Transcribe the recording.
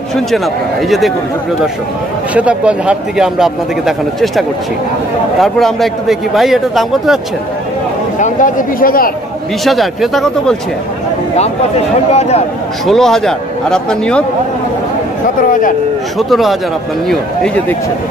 শুনছেন আপনারা, এই যে দেখুন সুপ্রিয় দর্শক, সেতাবগঞ্জ হাট থেকে আমরা আপনাদেরকে দেখানোর চেষ্টা করছি। তারপর আমরা একটু দেখি, ভাই এটার দাম কত যাচ্ছেন? দামটা আছে 20,000। 20,000। ক্রেতা কত বলছে? দাম পাচ্ছে 16,000। 16,000। আর আপনার নিয়ত? 17,000। 17,000 আপনার নিয়ত। এই যে দেখছেন।